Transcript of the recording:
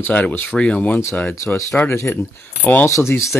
Side, it was free on one side, so I started hitting. Oh, also these